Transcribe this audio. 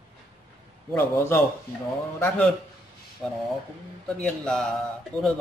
Bộ lọc gió dầu thì nó đắt hơn và nó cũng tất nhiên là tốt hơn.